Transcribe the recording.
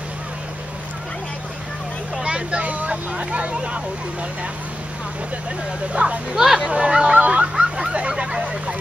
個隻仔合埋一齊爭好遠啊！你睇下，我隻仔同我隻仔爭啲。係啊。細隻俾我哋睇。